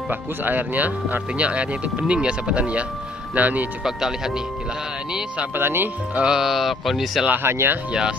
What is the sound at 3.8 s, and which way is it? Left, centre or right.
Speech, centre.